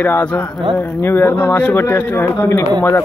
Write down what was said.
आज न्यु इयरमा मासुको टेस्ट, पिकनिकको मजा।